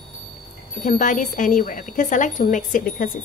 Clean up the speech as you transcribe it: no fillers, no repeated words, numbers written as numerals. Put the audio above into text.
You can buy this anywhere because I like to mix it because it's